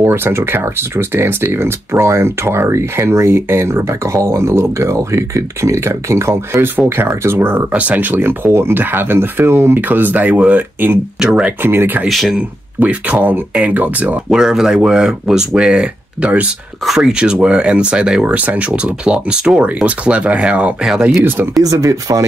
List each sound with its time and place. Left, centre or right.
0.0 s speech: right
12.1 s speech: centre
12.4 s speech: centre
14.3 s speech: centre
16.8 s speech: centre
21.6 s speech: right